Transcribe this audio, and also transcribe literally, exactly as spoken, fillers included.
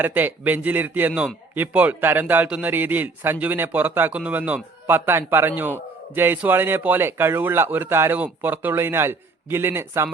താരത്തെ ബെഞ്ചിലിരുത്തിയെന്നും ഇപ്പോൾ തരംതാഴ്ത്തുന്ന രീതിയിൽ സഞ്ജുവിനെ പുറത്താക്കുന്നുവെന്നും പത്താൻ പറഞ്ഞു. ജയ്സ്വാളിനെ പോലെ കഴിവുള്ള ഒരു താരവും പുറത്തുള്ളതിനാൽ ഗില്ലിന്.